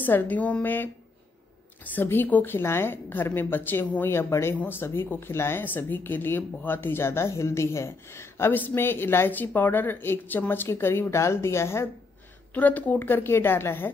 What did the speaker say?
सर्दियों में सभी को खिलाएं, घर में बच्चे हों या बड़े हों, सभी को खिलाएं, सभी के लिए बहुत ही ज़्यादा हेल्दी है। अब इसमें इलायची पाउडर 1 चम्मच के करीब डाल दिया है, तुरंत कूट करके डाला है।